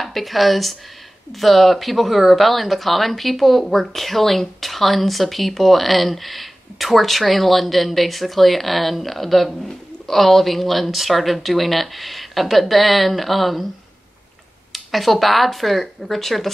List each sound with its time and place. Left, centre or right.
0.0 s speech: centre
14.7 s speech: centre